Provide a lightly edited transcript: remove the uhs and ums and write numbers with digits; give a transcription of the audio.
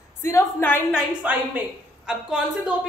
सिर्फ 995 में। अब कौन से दो?